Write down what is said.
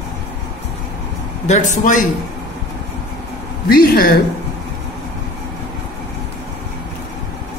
That's why we have